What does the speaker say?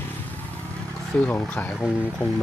ซื้อของขายคง